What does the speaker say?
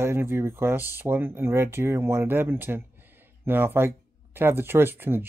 Interview requests, one in Red Deer and one in Edmonton. Now, if I have the choice between the